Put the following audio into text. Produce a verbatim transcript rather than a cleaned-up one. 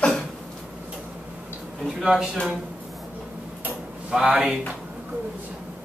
Introduction, body, Conclusion.